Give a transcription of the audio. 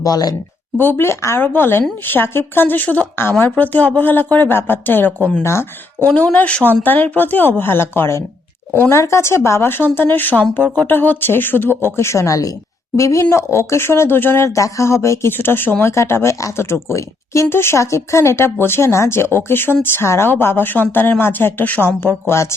বলেন। বুবলি আরও বলেন, শাকিব খান যে শুধু আমার প্রতি অবহেলা করে ব্যাপারটা এরকম না, উনি ওনার সন্তানের প্রতি অবহেলা করেন। ওনার কাছে বাবা সন্তানের সম্পর্কটা হচ্ছে শুধু ওকেশনালি, বিভিন্ন ওকেশনে দুজনের দেখা হবে, কিছুটা সময় কাটাবে, এতটুকুই। কিন্তু শাকিব খান এটা বোঝে না যে ওকেশন ছাড়াও বাবা সন্তানের মাঝে একটা সম্পর্ক আছে।